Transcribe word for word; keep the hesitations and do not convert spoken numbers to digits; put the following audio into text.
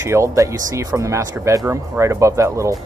Shield that you see from the master bedroom right above that little